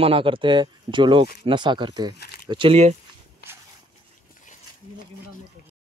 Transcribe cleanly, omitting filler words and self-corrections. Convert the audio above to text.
मना करते हैं जो लोग नशा करते हैं। तो चलिए।